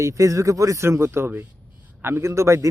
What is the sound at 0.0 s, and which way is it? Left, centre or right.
Speech, right.